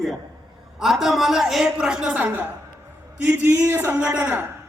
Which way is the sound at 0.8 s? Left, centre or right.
Centre.